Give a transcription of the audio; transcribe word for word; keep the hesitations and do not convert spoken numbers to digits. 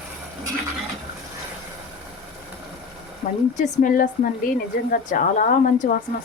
మంచి స్మెల్ వస్తుందండి, నిజంగా చాలా మంచి వాసన.